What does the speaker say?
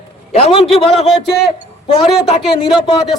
এমনকি বলা হয়েছে পরে তাকে নিরাপদ।